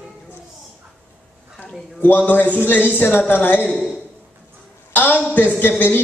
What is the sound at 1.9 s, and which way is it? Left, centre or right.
A man's voice, left.